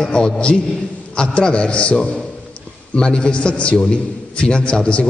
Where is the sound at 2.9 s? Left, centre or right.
Left.